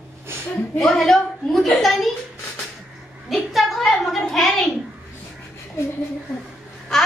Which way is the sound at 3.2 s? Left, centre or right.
Centre.